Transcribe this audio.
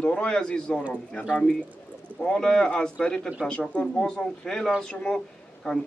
دارای عزیز دارم. کمی حال از طریق تشکر بازم خیلی از شما. کمی.